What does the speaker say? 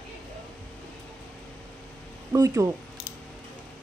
Đuôi chuột.